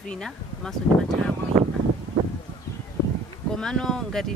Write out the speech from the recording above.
Vina komanso ndimatha kuyimba, komano ngati.